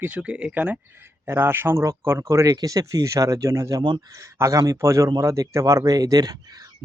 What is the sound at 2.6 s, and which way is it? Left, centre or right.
A man's voice, right.